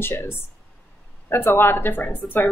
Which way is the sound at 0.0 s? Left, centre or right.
Left.